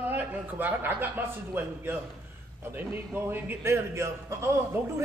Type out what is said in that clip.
All right, man, cause I got my situation together. Oh, they need to go ahead and get there together. Don't do that.